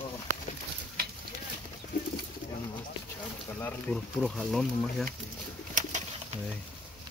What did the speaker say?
Ya nomás echar, jalarle. Puro jalón nomás ya. Ey.